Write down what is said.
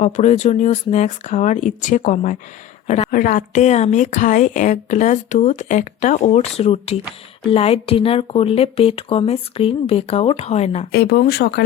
অপ্রয়োজনীয় স্ন্যাক্স খাওয়ার ইচ্ছে কমায়। রাতে আমি খাই এক গ্লাস দুধ, একটা ওটস রুটি। লাইট ডিনার করলে পেট কমে, স্কিন ব্রেকআউট হয় না এবং সকালে।